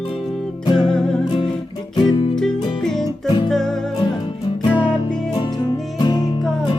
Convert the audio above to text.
เธอ ได้คิดถึงเพียงแต่เธอ แค่เพียงเท่านี้ก็